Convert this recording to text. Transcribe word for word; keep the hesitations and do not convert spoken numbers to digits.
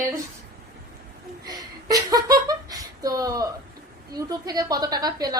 তো ইউটিউব থেকে কত টাকা পেলাম।